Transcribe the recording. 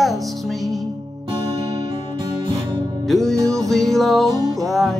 Asks me, do you feel alright?